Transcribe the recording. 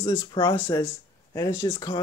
This process, and it's just